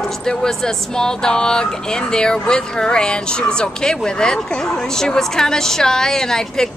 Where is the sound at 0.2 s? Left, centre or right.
Centre.